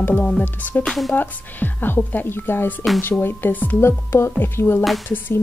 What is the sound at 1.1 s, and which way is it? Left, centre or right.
Speech, left.